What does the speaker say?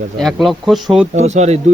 1,70,000, sorry.